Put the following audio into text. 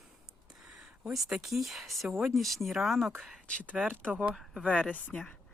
Ось такий сьогоднішній ранок 4 вересня.